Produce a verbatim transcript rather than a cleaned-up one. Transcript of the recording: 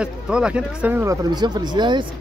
Toda la gente que está viendo la transmisión, felicidades.